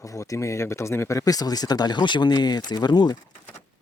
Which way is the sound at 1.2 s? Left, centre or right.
Left.